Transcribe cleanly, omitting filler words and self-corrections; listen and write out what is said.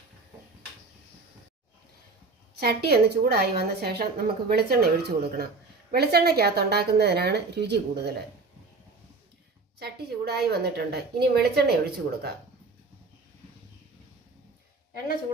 ചട്ടി ഒന്ന് ചൂടായി വന്ന ശേഷം നമുക്ക് വെളിച്ചെണ്ണ ഒഴിച്ചു കൊടുക്കണം. വെളിച്ചെണ്ണയ്ക്കകത്ത് ഉണ്ടാക്കുന്നതിനാണ് രുചി കൂടുതൽ. ചട്ടി ചൂടായി വന്നിട്ടുണ്ട്. ഇനി വെളിച്ചെണ്ണ ഒഴിച്ചു കൊടുക്കാം. എണ്ണ.